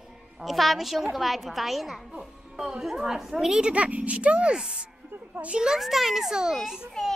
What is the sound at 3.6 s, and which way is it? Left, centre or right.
Speech, right.